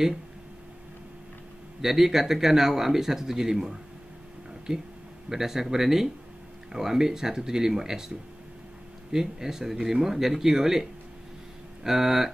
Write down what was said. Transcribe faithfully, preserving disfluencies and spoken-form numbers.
Jadi katakan awak ambil seratus tujuh puluh lima. Okey. Berdasar kepada ni, awak ambil seratus tujuh puluh lima S tu. Okey, S seratus tujuh puluh lima. Jadi kira balik. Uh,